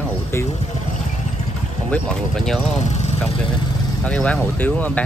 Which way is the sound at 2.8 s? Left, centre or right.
Left.